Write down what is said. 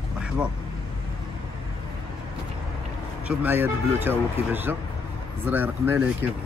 مرحبا. شوف معايا هاد ال bleu تا هو كيفاش جا، زريرق ملكي.